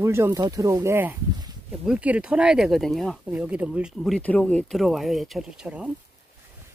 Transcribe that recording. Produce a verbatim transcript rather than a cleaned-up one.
물 좀 더 들어오게 물기를 터놔야 되거든요. 그럼 여기도 물, 물이 들어오게, 들어와요. 예전처럼.